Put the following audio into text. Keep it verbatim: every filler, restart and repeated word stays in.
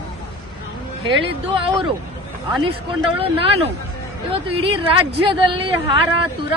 ಹೇಳಿದ್ದು ಅವರು, ಅನಿಸ್ಕೊಂಡವಳು ನಾನು. ಇವತ್ತು ಇಡೀ ರಾಜ್ಯದಲ್ಲಿ ಹಾರ ತುರ.